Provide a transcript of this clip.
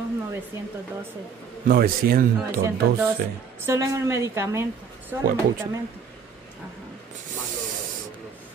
912. 912. Solo en el medicamento. Solo el medicamento. Ajá.